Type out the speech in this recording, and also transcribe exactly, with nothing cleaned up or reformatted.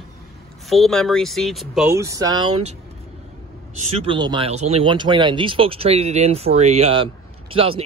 Full memory seats, Bose sound, super low miles, only one twenty-nine. These folks traded it in for a uh, two thousand.